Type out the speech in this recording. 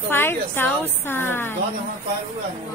5,000.